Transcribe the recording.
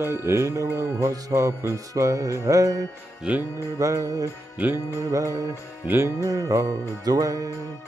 In a one-horse open sleigh. Hey, jingle bell, jingle bell, jingle all the way.